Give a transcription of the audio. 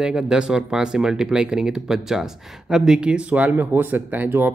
जाएगा, 10 और 5 से मल्टीप्लाई करेंगे तो 50। अब देखिए सवाल में हो सकता है जो।